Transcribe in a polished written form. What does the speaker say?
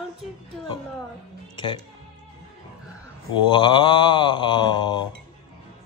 Want to do a log. Okay. Wow.